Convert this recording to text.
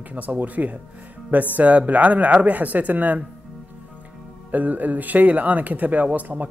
يمكن أصور فيها. بس بالعالم العربي حسيت انه الشيء اللي أنا كنت أبي أوصله ما.